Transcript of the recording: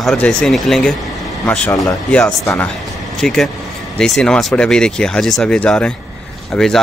बाहर जैसे ही निकलेंगे माशाअल्लाह ये आस्ताना है, ठीक है। जैसे नमाज़ पढ़े, अभी देखिए हाजी साहब ये जा रहे हैं, अभी जा।